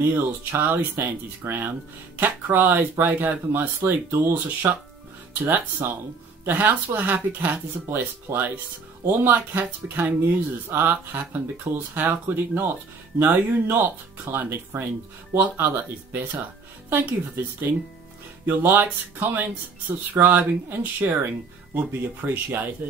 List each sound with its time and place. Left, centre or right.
0.0 s speech: right
18.4 s speech: right